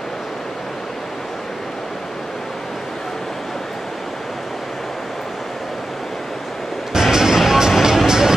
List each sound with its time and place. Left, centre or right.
6.9 s music: centre